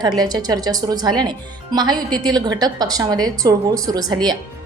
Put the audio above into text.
ठरल्याच्या चर्चा सुरू झाल्याने महायुतीतील घटक पक्षामध्ये चुळबुळ सुरू झाली आहे.